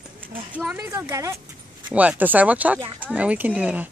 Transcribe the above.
Do you want me to go get it? What, the sidewalk chalk? Yeah. No, we can do it.